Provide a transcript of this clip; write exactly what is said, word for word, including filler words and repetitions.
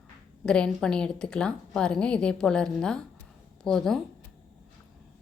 Grind பண்ணி எடுத்துக்கலாம். பாருங்கள், இதே போல் இருந்தால் போதும்.